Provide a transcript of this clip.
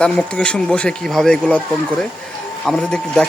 তার মুখ থেকে শুনবো সে কীভাবে এগুলো উৎপাদন করে। আমরা যদি একটু।